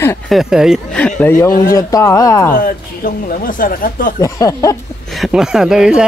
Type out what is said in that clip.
Lawv yuav mus ntsia toj. Mas rau saib.